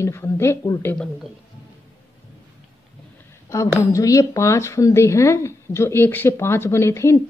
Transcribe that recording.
फंदे उल्टे बन गए। अब हम जो ये 5 फंदे हैं जो 1 से 5 बने थे, इन